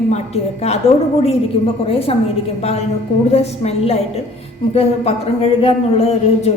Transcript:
മാറ്റി വെക്കുക. അതോടുകൂടി ഇരിക്കുമ്പോൾ കുറേ സമയം ഇരിക്കുമ്പോൾ അതിന് കൂടുതൽ സ്മെല്ലായിട്ട് നമുക്ക് പാത്രം കഴുകുക എന്നുള്ള ഒരു ജോലി.